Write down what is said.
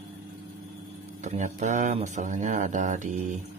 Ternyata masalahnya ada di